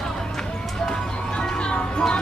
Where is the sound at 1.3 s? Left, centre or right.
Left.